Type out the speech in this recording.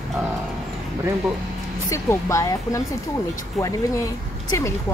Ah, mrembo. Si kwa ubaya, kuna mse tu unichukua, ni venye time ilikuwa.